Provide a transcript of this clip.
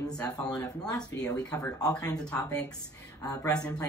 Following up from the last video, we covered all kinds of topics, breast implant.